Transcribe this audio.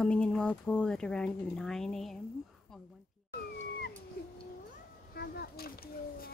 Coming in Walpole at around 9 a.m. or 1 p.m. How about we do?